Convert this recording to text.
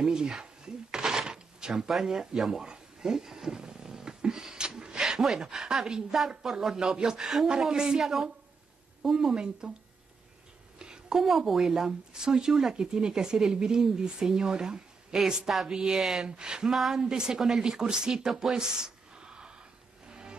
Emilia, ¿sí? Champaña y amor. ¿Eh? Bueno, a brindar por los novios. Un para que sean... Un momento. Como abuela, soy yo la que tiene que hacer el brindis, señora. Está bien. Mándese con el discursito, pues.